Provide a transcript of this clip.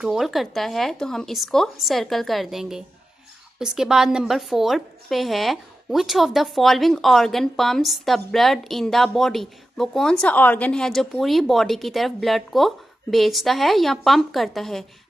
करता है, तो हम इसको सर्कल कर देंगे। उसके बाद नंबर 4 पे है which of the following organ pumps the blood in the body. वो कौन सा ऑर्गन है जो पूरी बॉडी की तरफ ब्लड को भेजता है या पंप करता है?